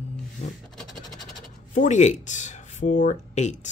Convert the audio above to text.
48. 4, 8.